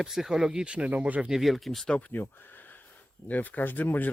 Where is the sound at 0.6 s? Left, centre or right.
Right.